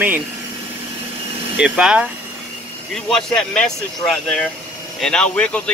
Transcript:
Mean, if you watch that message right there, and I wiggle